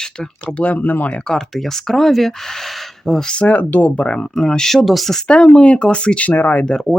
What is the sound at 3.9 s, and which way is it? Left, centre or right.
Speech, left.